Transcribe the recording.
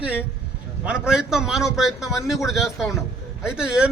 మన ప్రయత్నం, మానవ ప్రయత్నం అన్నీ కూడా చేస్తూ ఉన్నాం. అయితే ఏ